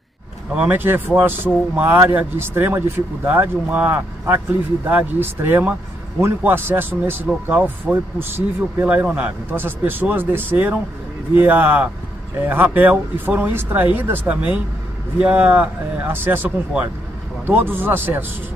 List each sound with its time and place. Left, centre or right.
0.6 s speech: right